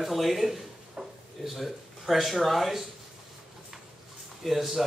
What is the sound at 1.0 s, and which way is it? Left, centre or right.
Drawer open or close, right.